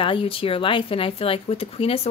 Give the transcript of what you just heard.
Value to your life. And I feel like with the Queen of